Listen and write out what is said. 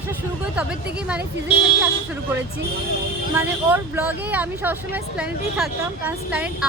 আসা শুরু করি তবে থেকেই মানে ফিজের সাথে আসা শুরু করেছি। মানে ওর ব্লগে আমি সবসময় এসপ্ল্যানেডেই থাকতাম, কারণ এসপ্ল্যানেড।